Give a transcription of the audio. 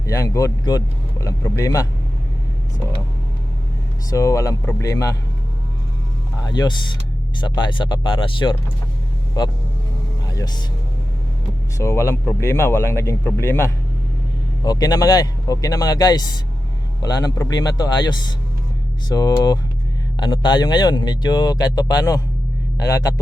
Yan, good, good. Walang problema. So walang problema. Ayos. Isa pa, isa pa para sure. Hop. Ayos. So walang problema, walang naging problema. Okay na mga guys. Okay na mga guys. Wala nang problema to, ayos. So ano tayo ngayon? Medyo kahit papaano.